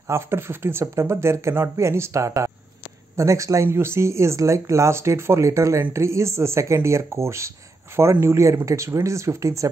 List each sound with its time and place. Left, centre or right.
0.1 s speech: right